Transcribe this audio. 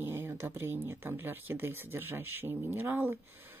Удобрения там для орхидей, содержащие минералы.